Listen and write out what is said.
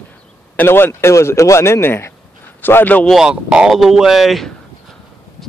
And it wasn't in there. So I had to walk all the way.